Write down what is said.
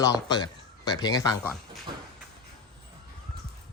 ลองเปิดเพลงให้ฟังก่อน